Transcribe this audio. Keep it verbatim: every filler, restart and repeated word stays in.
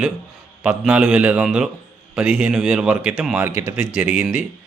పద్నాలుగు వేల ఐదు వందలు, పదిహేను వేల వరకు అయితే మార్కెట్ అయితే జరిగింది.